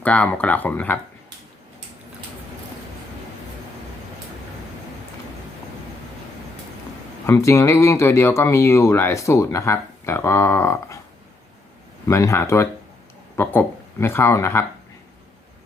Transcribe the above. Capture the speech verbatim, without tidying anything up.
เก้า มกราคมนะครับ ความจริงเลขวิ่งตัวเดียวก็มีอยู่หลายสูตรนะครับ แต่ก็ มันหาตัว ประกบไม่เข้านะครับ